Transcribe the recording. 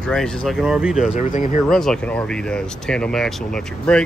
Drains just like an RV does. Everything in here runs like an RV does. Tandem axle, electric brake.